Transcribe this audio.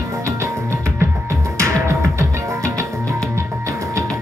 (no speech)